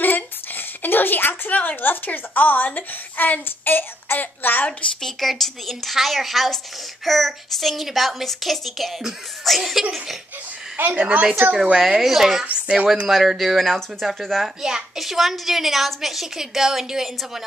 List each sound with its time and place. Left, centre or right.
0.0 s a woman's voice: left
5.0 s a woman's voice: centre
10.9 s a woman's voice: right
11.7 s speech: centre
12.4 s a woman's voice: right
13.1 s a woman's voice: centre
14.6 s a woman's voice: centre